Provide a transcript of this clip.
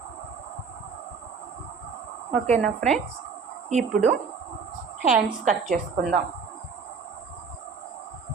ఓకేనా ఫ్రెండ్స్? ఇప్పుడు hands cut చేసుకుందాం.